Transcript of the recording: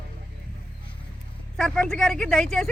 సర్పంచ్ గారికి దయచేసి.